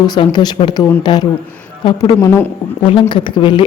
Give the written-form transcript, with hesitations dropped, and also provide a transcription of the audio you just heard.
సంతోషపడుతూ ఉంటారు. అప్పుడు మనం ఉలంకత్కి వెళ్ళి.